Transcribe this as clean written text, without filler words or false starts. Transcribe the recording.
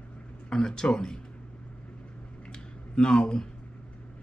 An attorney. Now,